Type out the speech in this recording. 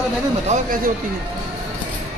बताओ कैसे होती है?